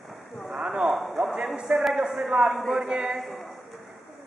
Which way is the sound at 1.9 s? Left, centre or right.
Centre.